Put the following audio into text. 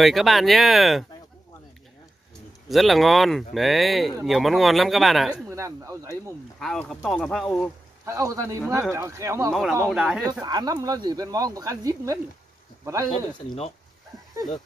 Mời các bạn nhé. Rất là ngon. Đấy, nhiều món ngon lắm các bạn ạ.